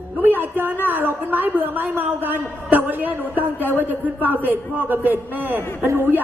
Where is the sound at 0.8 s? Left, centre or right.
Right.